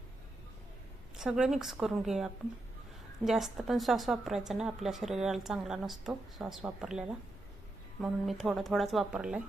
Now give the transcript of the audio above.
सगळं मिक्स करून घेऊया आपण. जास्त पण सॉस वापरायचा नाही, आपल्या शरीराला चांगला नसतो सॉस वापरलेला, म्हणून मी थोडा थोडाच वापरला आहे.